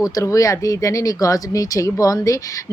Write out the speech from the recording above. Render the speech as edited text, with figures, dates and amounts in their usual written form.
కూతురువి అది ఇదని, నీ గాజు నీ చెయ్యి బాగుంది.